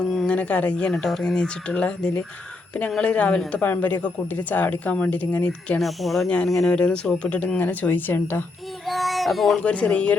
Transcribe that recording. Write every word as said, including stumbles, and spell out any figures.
ഇങ്ങനെ കരയാണ് കേട്ടോ ഉറങ്ങി നീച്ചിട്ടുള്ള ഇതിൽ. പിന്നെ ഞങ്ങൾ രാവിലത്തെ പഴംപൊരിയൊക്കെ കൂട്ടിയിട്ട് ചാടിക്കാൻ വേണ്ടിയിട്ട് ഇങ്ങനെ ഇരിക്കുകയാണ്. അപ്പോൾ ഓളോ ഞാനിങ്ങനെ ഓരോന്ന് സോപ്പിട്ടിട്ട് ഇങ്ങനെ ചോദിച്ചാണ് കേട്ടോ. അപ്പോൾ ഓൾക്കൊരു ചെറിയൊരു.